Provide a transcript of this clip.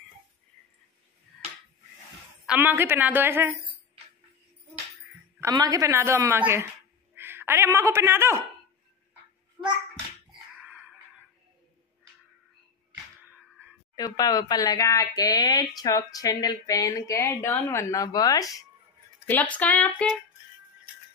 अम्मा के पहना दो ऐसे, अम्मा के पहना दो, अम्मा के। अरे अम्मा को पहना दो। टोपा वोपा लगा के, चौक सैंडल पहन के डॉन बनना बस। ग्लव्स कहाँ हैं आपके?